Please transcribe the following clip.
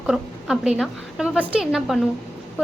பார்க்குறோம் அப்படின்னா நம்ம ஃபஸ்ட்டு என்ன பண்ணுவோம்?